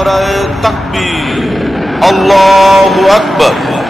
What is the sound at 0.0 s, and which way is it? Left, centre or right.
Speech, centre.